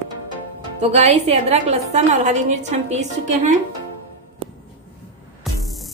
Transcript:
तो गाइस, ये अदरक लहसुन और हरी मिर्च हम पीस चुके हैं।